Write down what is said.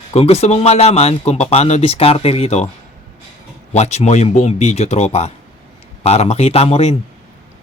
Kung gusto mong malaman kung paano diskarte rito, watch mo yung buong video, tropa, para makita mo rin.